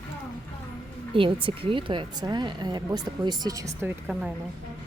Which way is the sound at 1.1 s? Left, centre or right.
Right.